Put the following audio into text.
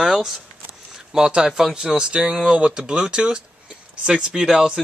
Miles. Multifunctional steering wheel with the Bluetooth. 6-speed Allison.